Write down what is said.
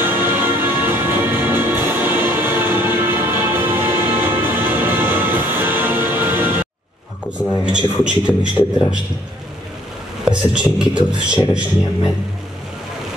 Ако знаех, че в очите ми ще дращат песъчинките от вчерашния мен.